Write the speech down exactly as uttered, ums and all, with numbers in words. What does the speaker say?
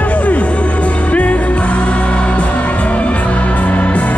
Jullie.